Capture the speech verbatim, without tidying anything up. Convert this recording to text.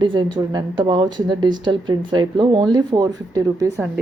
Design చూడండి ఎంత బాగా వచ్చిందో డిజిటల్ ప్రింట్స్ టైప్లో. Only four fifty rupees అండి.